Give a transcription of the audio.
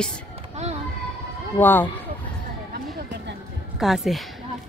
वाह, कहाँ से?